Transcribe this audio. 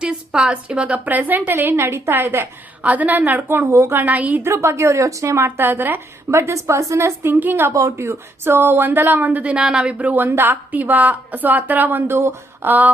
Is past. ಇವಾಗ present ಅಲ್ಲಿ ಏನ್ ನಡೀತಾ ಇದೆ, ಅದನ್ನ ನಡ್ಕೊಂಡು ಹೋಗೋಣ, ಇದ್ರ ಬಗ್ಗೆ ಅವ್ರು ಯೋಚನೆ ಮಾಡ್ತಾ ಇದಾರೆ. But this person is thinking about you. So ಒಂದಲ್ಲ ಒಂದು ದಿನ ನಾವಿಬ್ರು ಒಂದಾಗ್ತೀವಾ? ಸೊ ಆತರ ಒಂದು.